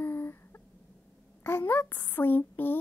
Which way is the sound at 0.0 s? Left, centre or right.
Left.